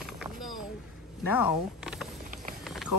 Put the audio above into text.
No. No. Go.